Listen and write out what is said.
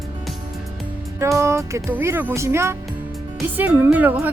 이렇게 또 위를 보시면 ECM 룸미러가.